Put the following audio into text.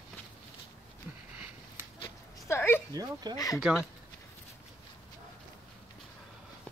Sorry. You're okay. Keep going.